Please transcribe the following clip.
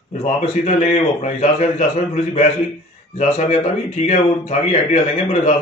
फिर वहाँ पे सीधा ले गए वो अपना इजाज खान थोड़ी सी बहस हुई। इजाज खान कहता भी ठीक है, वो था कि आईडी डालेंगे, पर इजाज।